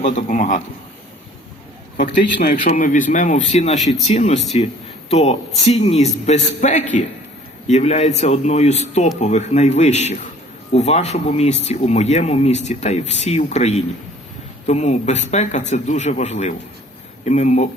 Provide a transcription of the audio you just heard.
Допомагати. Фактично, якщо ми візьмемо всі наші цінності, то цінність безпеки є одною з топових, найвищих у вашому місті, у моєму місті та й всій Україні. Тому безпека – це дуже важливо. І ми